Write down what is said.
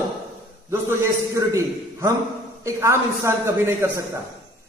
दोस्तों, ये सिक्योरिटी हम एक आम इंसान कभी नहीं कर सकता।